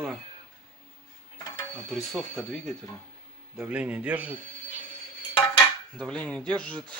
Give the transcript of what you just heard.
Опрессовка двигателя. Давление держит. Давление держит.